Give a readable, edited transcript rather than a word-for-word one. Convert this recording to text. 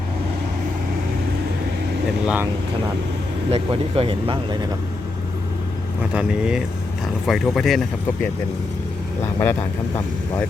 เป็นรางขนาดเล็กกว่าที่เคยเห็นบ้างเลยนะครับ ว่าตอนนี้ทางรถไฟทั่วประเทศนะครับ ก็เปลี่ยนเป็น รางมาตรฐานขั้นต่ำ